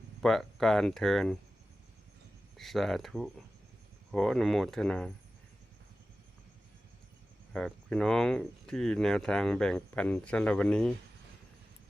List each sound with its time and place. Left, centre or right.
0.2 s speech: centre
2.6 s speech: centre
7.5 s speech: centre